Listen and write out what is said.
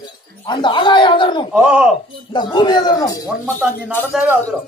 அந்த ஆகாயம் அதிரணும், இந்த பூமி அதிரணும். உண்மைதான், நீ நடந்தாவே அதிரும்.